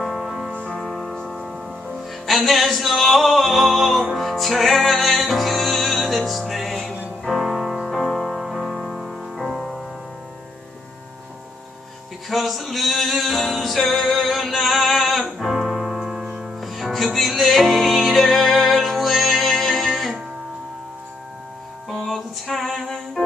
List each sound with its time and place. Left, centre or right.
0.0 s music: centre
0.7 s music: centre
7.4 s music: centre
7.8 s music: centre
8.9 s music: centre
12.3 s music: centre
16.6 s music: centre
21.8 s music: centre